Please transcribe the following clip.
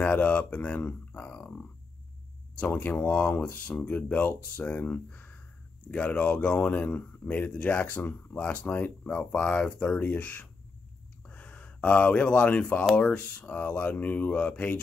That up, and then someone came along with some good belts and got it all going and made it to Jackson last night about 5:30-ish. We have a lot of new followers, a lot of new page.